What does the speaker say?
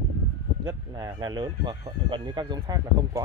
rất là lớn và gần như các giống khác là không có.